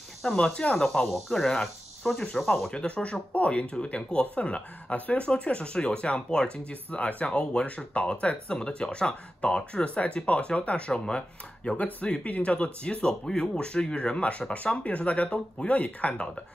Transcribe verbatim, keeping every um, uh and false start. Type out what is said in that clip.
那么这样的话，我个人啊，说句实话，我觉得说是报应就有点过分了啊。虽然说确实是有像波尔津吉斯啊，像欧文是倒在字母的脚上，导致赛季报销，但是我们有个词语，毕竟叫做己所不欲，勿施于人嘛，是吧？伤病是大家都不愿意看到的。